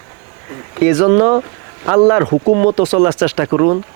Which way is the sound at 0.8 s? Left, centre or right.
Right.